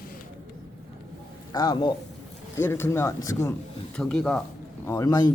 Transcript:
뭐 예를 들면 지금 저기가 얼마인.